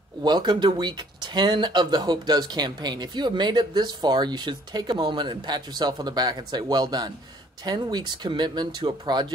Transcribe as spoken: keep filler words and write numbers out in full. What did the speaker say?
Welcome to week ten of the Hope Does campaign. If you have made it this far, you should take a moment and pat yourself on the back and say, well done. ten weeks commitment to a project.